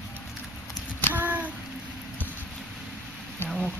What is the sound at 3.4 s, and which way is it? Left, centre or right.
Insect, left.